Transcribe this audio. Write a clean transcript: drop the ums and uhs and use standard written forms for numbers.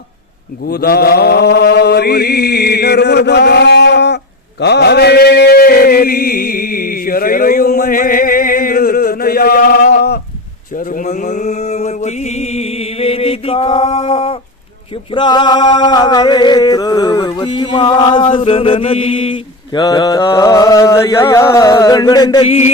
Godavari Narmada Kaveri Sharayu Mahendra Tanaya Charmanvati Vedika Kshipra Vetravati मासुर नदी ख्याता जया गंडकी.